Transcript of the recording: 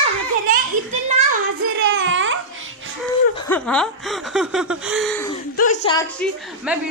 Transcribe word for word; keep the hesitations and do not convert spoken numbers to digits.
हंस रहे, इतना हंस रहे हैं। हाँ तो साक्षी मैं।